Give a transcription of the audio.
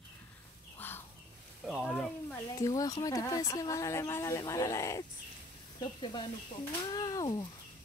וואו. תראו איך הוא מטפס למעלה, למעלה, למעלה לעץ. טוב שבאנו פה. וואו.